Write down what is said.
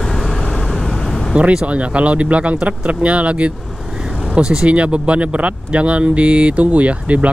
Ngeri soalnya kalau di belakang truk, truknya lagi posisinya bebannya berat, jangan ditunggu ya.